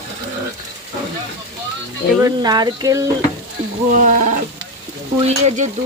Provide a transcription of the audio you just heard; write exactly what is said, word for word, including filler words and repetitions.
এবার নারকেল কুড়িয়ে যে।